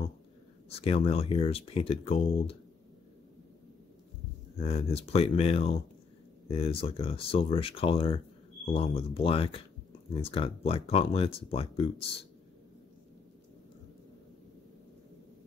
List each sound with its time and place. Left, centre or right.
0.7 s speech: left
4.6 s speech: left